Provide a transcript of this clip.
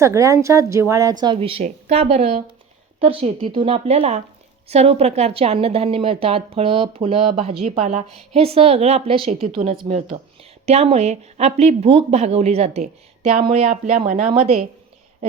सगळ्यांच्या जिव्हाळ्याचा विषय का बरं? तर शेतीतून आपल्याला सर्व प्रकारचे अन्नधान्य मिळतात, फळं, फुलं, भाजीपाला हे सगळं आपल्या शेतीतूनच मिळतं. त्यामुळे आपली भूक भागवली जाते. त्यामुळे आपल्या मनामध्ये.